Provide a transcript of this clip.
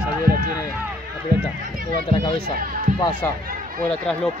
Saviola tiene la pelota, levanta la cabeza, pasa por atrás López.